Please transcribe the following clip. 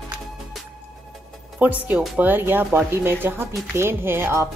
Foots के ऊपर या बॉडी में जहाँ भी पेन है आप।